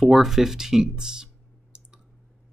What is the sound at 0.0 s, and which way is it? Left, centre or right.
Speech, centre.